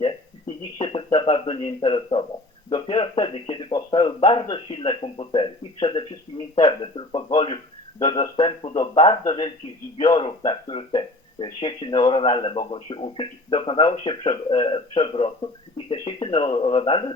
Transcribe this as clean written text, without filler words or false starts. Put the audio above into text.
I nikt się tym za bardzo nie interesował. Dopiero wtedy, kiedy powstały bardzo silne komputery i przede wszystkim internet, który pozwolił do dostępu do bardzo wielkich zbiorów, na których te sieci neuronalne mogą się uczyć, dokonało się przewrotu i te sieci neuronalne.